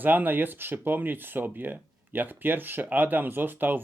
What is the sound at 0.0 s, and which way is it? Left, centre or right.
Speech, right.